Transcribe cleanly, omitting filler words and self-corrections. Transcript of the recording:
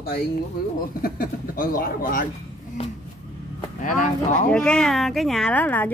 Tiền của biểu đòi hoài hoài. Mẹ đang khổ. Giờ cái nhà đó là.